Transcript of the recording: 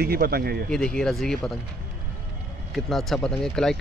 की पतंग है ये। ये देखिए रज्जी की पतंग, कितना अच्छा पतंग है। कलाई।